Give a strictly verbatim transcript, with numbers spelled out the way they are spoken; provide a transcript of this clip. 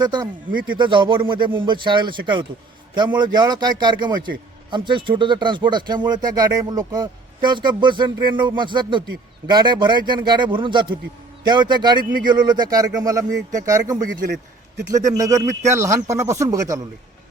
तर मी तिथं जावबाडीमध्ये मुंबईत शाळेला शिकाय होतो. त्यामुळे ज्यावेळेला काय कार्यक्रम व्हायचे, आमचं एक छोटंसं ट्रान्सपोर्ट असल्यामुळे त्या गाड्या लोक त्यावेळेस काय बस आणि ट्रेन माणसं जात नव्हती, गाड्या भरायच्या आणि गाड्या भरून जात होती. त्यावेळी त्या गाडीत मी गेलेलो त्या कार्यक्रमाला, मी त्या कार्यक्रम बघितलेले आहेत. तिथलं ते नगर मी त्या लहानपणापासून बघत आलेलो आहे.